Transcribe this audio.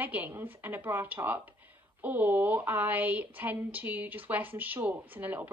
Leggings and a bra top, or I tend to just wear some shorts and a little